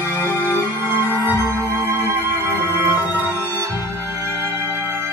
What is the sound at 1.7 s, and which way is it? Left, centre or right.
Music, right.